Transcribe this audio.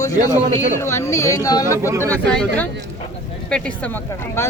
నీళ్ళు అన్ని ఏం కావాలో పొద్దున సాయంత్రం పెట్టిస్తాం అక్కడ.